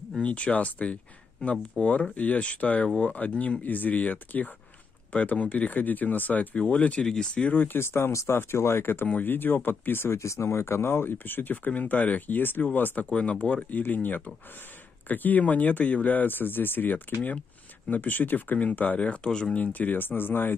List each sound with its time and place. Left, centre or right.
0.2 s speech: left
6.5 s speech: left
7.5 s speech: left
8.3 s speech: left
10.2 s speech: left
13.1 s speech: left
19.2 s speech: centre
19.5 s speech: left